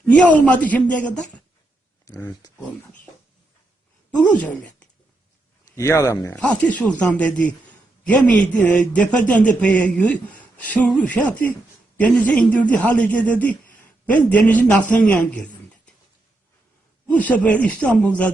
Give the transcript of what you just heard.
Niye olmadı şimdiye kadar? Evet. Olmaz. Bunu söyledi. İyi adam yani. Fatih Sultan dedi, gemiyi depeden depeye şey yaptı, denize indirdi Halice dedi, ben denizin altından girdim dedi. Bu sefer İstanbul'da.